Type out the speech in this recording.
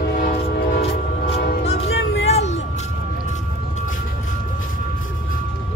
طب لم يلا.